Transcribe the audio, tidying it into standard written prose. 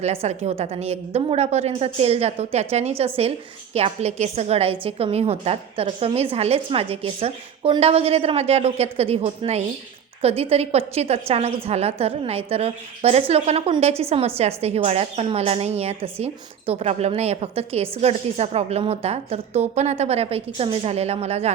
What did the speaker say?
ल्यासारखे होतात आणि एकदम मुळापर्यंत तेल जातो. त्याच्यानेच असेल की आपले केस गळायचे कमी होतात. तर कमी झालेच माझे केस. कोंडा वगैरे तर माझ्या डोक्यात कधी होत नाही, कधीतरी क्वचित अचानक झाला तर, नाहीतर बऱ्याच लोकांना कोंड्याची समस्या असते हिवाळ्यात, पण मला नाही आहे तशी, तो प्रॉब्लेम नाही आहे. फक्त केस गळतीचा प्रॉब्लेम होता, तर तो पण आता बऱ्यापैकी कमी झालेला मला.